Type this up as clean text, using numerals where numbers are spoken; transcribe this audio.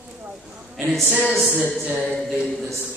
And it says that the